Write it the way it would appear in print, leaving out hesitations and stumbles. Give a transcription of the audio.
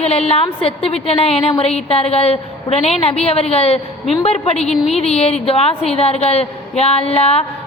எல்லாம் செத்துவிட்டன என முறையிட்டார்கள். உடனே நபி அவர்கள் மிம்பர் படியின் மீது ஏறி துஆ செய்தார்கள். யா அல்லாஹ்,